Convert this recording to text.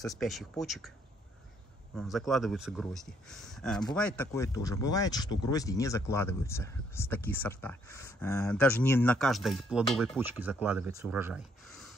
Со спящих почек закладываются грозди. Бывает такое тоже. Бывает, что грозди не закладываются с такие сорта. Даже не на каждой плодовой почке закладывается урожай.